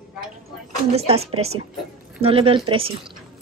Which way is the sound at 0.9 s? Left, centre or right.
Right.